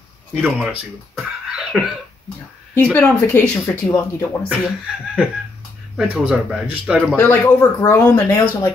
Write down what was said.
You don't want to see them. No. He's been on vacation for too long. You don't want to see him. My toes aren't bad. Just I don't mind. They're like overgrown. The nails are like